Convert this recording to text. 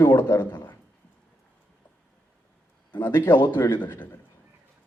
ಓಡ್ತಾ ಇರುತ್ತಲ್ಲ. ನಾನು ಅದಕ್ಕೆ ಅವತ್ತು ಹೇಳಿದ್ದಷ್ಟೇ.